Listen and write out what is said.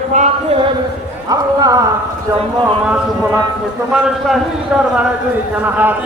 পাকের আল্লাহ জন্ম মাস উপলক্ষে তোমার শাহী দরবারে দুইখানা হাত।